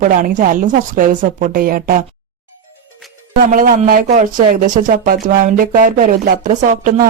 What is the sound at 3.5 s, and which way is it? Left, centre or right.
Speech, right.